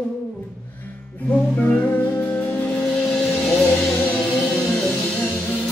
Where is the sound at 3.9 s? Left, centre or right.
Left.